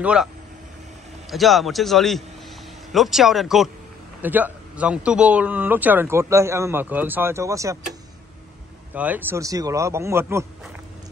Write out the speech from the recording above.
Luôn ạ. Thấy chưa? Một chiếc Jolie lốp treo đèn cột. Được chưa? Dòng turbo lốp treo đèn cột đây, em mở cửa soi cho các bác xem. Đấy, sơn xi của nó bóng mượt luôn.